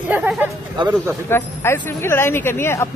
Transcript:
अबे रुक जा। बस आइसक्रीम की लड़ाई नहीं करनी है।